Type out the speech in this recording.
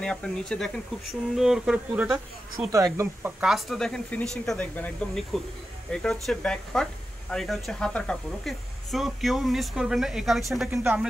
আপনার নিচে দেখেন খুব সুন্দর করে পুরোটা সুতা, একদম কাজটা দেখেন, ফিনিশিংটা দেখবেন একদম নিখুঁত। এটা হচ্ছে ব্যাক পার্ট আর এটা হচ্ছে হাতার কাপড়। ওকে, সো কেউ মিস করবেন না এই কালেকশনটা কিন্তু আমরা।